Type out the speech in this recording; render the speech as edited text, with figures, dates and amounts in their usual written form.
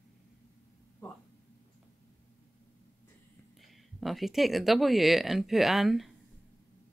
What? Well, if you take the W and put in.